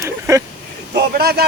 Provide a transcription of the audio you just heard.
थोबडा.